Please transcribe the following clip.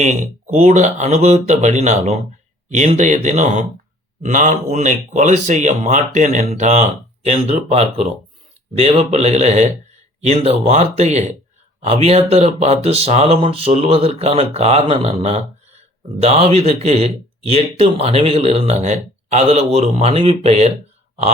கூட அனுபவித்தபடினாலும் இன்றைய தினம் நான் உன்னை கொலை செய்ய மாட்டேன் என்றான் என்று பார்க்கிறோம். தேவ பிள்ளைகளே, இந்த வார்த்தையை அபியத்தாரை பார்த்து சாலமோன் சொல்வதற்கான காரணம் என்னன்னா, தாவீதுக்கு 8 மனைவிகள் இருந்தாங்க. அதில் ஒரு மனைவி பெயர்